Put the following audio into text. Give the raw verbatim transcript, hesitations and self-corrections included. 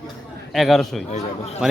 এগারোশোই। মানে।